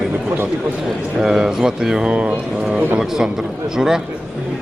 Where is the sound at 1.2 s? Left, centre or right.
Centre.